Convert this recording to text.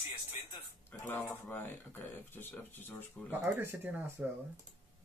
Reclame voorbij. Oké, eventjes doorspoelen. Mijn ouders zitten hiernaast wel, hè?